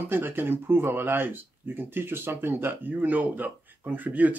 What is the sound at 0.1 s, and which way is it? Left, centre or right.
Speech, right.